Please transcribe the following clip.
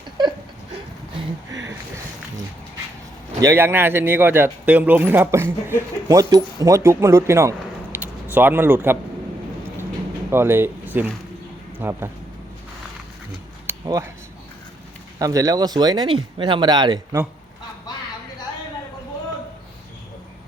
เดี๋ยวยางหน้าเส้นนี้ก็จะเติมลมนะครับ หัวจุกมันหลุดพี่น้อง สอนมันหลุดครับ ก็เลยซึมนะครับนะ โอ้ย ทำเสร็จแล้วก็สวยนะนี่ ไม่ธรรมดาเลยเนาะ บ้าไม่ได้ไม่คนพูด